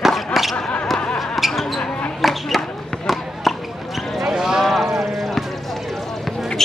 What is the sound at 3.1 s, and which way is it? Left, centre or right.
Basketball bounce, centre.